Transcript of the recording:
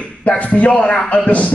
That's beyond our understanding.